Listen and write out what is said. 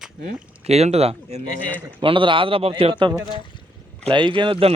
KG ఉంటుందా? ఉండదు, రాదురా బాబు, తిడతా. లైవ్కే వద్దన్న.